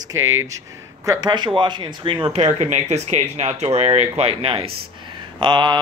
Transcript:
Cage. Pressure washing and screen repair could make this cage and outdoor area quite nice.